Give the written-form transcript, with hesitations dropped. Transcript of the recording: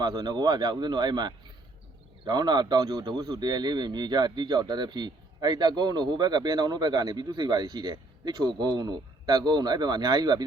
မှာဆိုငကိုကဗျာဦးဇင်းတို့အဲ့မှာဒေါင်းတာတောင်ကျိုတဝုစုတရလေးပင်မြေချတီးကြောက်တရဖီအဲ့တက်ကုန်းတို့ဟိုဘက်ကပင်တောင်တို့ဘက်ကနေပြည်သူစိတ်ပါရှိတယ်တစ်ချိုကုန်းတို့တက်ကုန်းတို့အဲ့ဘက်မှာအများကြီးပါ။